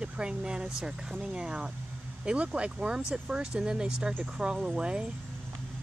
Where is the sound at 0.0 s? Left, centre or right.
Centre.